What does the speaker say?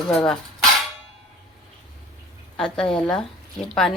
बघा, आता याला हे पाणी.